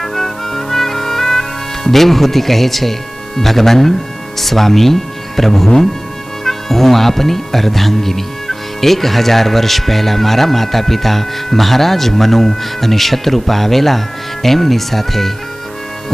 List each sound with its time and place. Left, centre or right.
0.0 s music: centre
3.3 s speech: centre